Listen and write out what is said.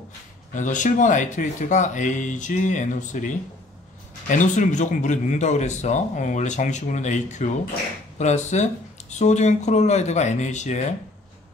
그래서 silver nitrate가 AgNO3. NO3는 무조건 물에 녹는다 그랬어. 원래 정식으로는 AQ 플러스 sodium chloride가 NaCl.